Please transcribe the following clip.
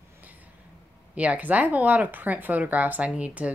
Yeah, because I have a lot of print photographs I need to